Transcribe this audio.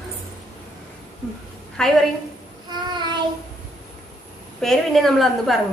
Hi പറയും. പേര് പിന്നെ നമ്മൾ അന്ന് പറഞ്ഞു.